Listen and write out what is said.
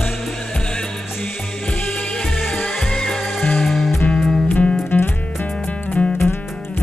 قلبي.